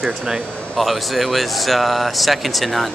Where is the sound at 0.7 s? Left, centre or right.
Centre.